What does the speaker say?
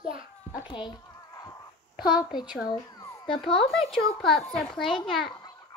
Yeah. Okay. Paw Patrol. The Paw Patrol pups are playing at.